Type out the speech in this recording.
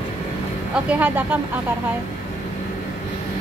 Okay, hada kam akar hai.